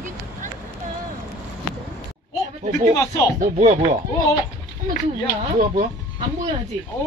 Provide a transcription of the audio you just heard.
느낌 왔어. 뭐야? 어머, 저거 뭐야? 뭐야? 안 보여 아직.